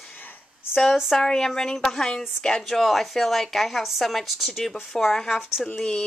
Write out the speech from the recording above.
So sorry I'm running behind schedule. I feel like I have so much to do before I have to leave.